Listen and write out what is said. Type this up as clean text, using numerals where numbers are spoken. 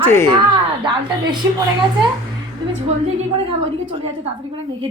না, ডালটা বেশি পড়ে গেছে, তুমি ঝোল দিয়ে কি করে খাবো? ওইদিকে চলে যাচ্ছে, তাড়াতাড়ি করে মেখে।